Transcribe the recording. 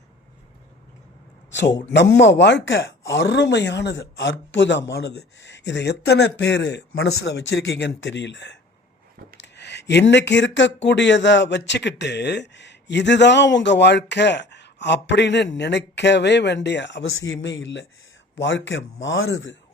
So நம்ம வாழ்க்கை அருமையானது, அற்புதமானது. இதை எத்தனை பேர் மனசில் வச்சுருக்கீங்கன்னு தெரியல. இன்னைக்கு இருக்கக்கூடியதை வச்சுக்கிட்டு இதுதான் உங்கள் வாழ்க்கை அப்படின்னு நினைக்கவே வேண்டிய அவசியமே இல்லை. வாழ்க்கை மாறுது.